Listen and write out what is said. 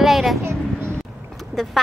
Later. The